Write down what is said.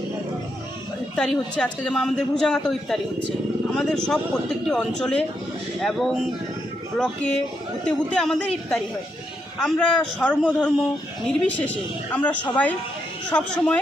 ইফতারি হচ্ছে। আজকে যেমন আমাদের ভুজাঙ্গাতেও ইফতারি হচ্ছে। আমাদের সব প্রত্যেকটি অঞ্চলে এবং ব্লকে বুথে বুথে আমাদের ইফতারি হয়। আমরা সর্বধর্ম নির্বিশেষে আমরা সবাই সব সময়।